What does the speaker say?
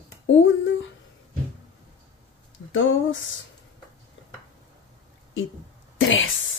1, 2 y 3.